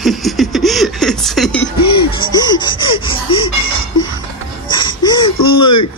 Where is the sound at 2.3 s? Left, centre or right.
Centre.